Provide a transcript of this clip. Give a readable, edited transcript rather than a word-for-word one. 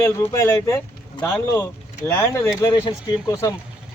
రూపాయలు అయితే దానిలో ల్యాండ్ రెగ్యులరేషన్ స్కీమ్ కోసం.